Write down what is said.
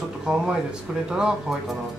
ちょっと顔前で作れたら可愛いかな。